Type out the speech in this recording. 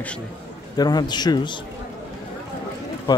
Actually, they don't have the shoes, but